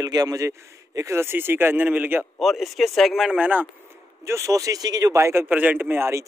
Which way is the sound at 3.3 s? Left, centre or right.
Right.